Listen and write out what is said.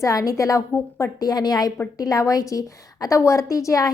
आणि त्याला हुक पट्टी आणि आयपट्टी लावायची. आता वरती जे आहे.